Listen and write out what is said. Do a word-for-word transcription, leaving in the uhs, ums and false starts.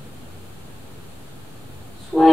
Soit.